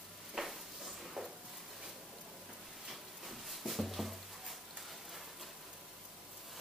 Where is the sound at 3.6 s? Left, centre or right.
Centre.